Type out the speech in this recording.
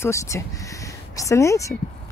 Слушайте, представляете?